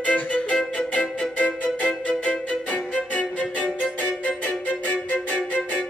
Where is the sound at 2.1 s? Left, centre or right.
Left.